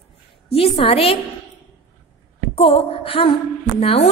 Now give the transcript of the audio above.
ये सारे को हम नाउन।